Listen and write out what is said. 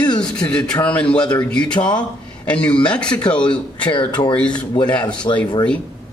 Used to determine whether Utah and New Mexico territories would have slavery.